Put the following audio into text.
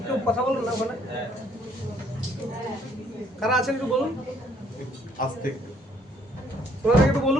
একটু কথা বলুন না ওখানে। কারা আছেন একটু বলুন। আস্তে। ওনাদেরকে একটু বলুন।